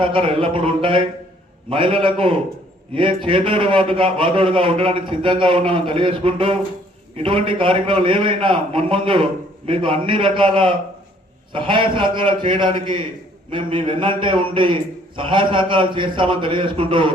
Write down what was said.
సహకారాలు ఎల్లప్పుడూ ఉంటాయి. మహిళలకు ఏ చేదోడు వాదోడుగా ఉండడానికి సిద్ధంగా ఉన్నామని తెలియజేసుకుంటూ, ఇటువంటి కార్యక్రమాలు ఏవైనా మున్ముందు మీకు అన్ని రకాల సహాయ సహకారాలు చేయడానికి మేము మీ వెన్నంటే ఉండి సహాయ సహకారాలు చేస్తామని తెలియజేసుకుంటూ.